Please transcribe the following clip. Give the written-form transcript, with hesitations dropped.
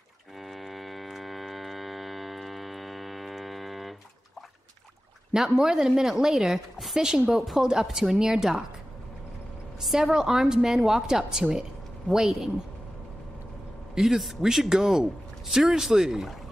Not more than a minute later, the fishing boat pulled up to a near dock. Several armed men walked up to it, waiting. Edith, we should go. Seriously.